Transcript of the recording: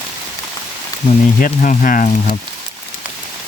มื้อนี้เฮ็ดห่างๆครับ